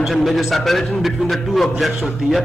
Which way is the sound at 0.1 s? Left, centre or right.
Centre.